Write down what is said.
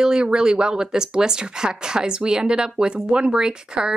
Really, really well with this blister pack, guys. We ended up with one break card.